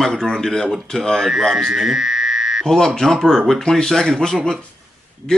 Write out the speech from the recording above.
Michael Jordan did that with Robinson, nigga. Pull up jumper with 20 seconds. What's up? What? Get.